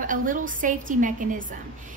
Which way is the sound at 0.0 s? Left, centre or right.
Right.